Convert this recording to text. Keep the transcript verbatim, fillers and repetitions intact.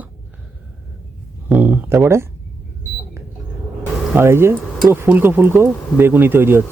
হুম, তারপরে আর এই যে পুরো ফুলকো ফুলকো বেগুনি তৈরি হচ্ছে।